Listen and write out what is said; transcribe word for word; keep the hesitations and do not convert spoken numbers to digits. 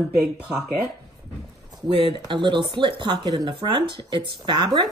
Big pocket with a little slit pocket in the front. It's fabric.